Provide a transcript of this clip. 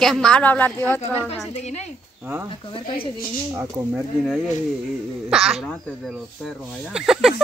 Que es malo hablar de otro. ¿A comer conchas de guineo? ¿Ah? A comer conchas de guineo. A comer guineos y sobrantes de los perros allá.